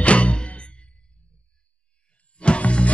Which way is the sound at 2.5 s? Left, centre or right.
Left.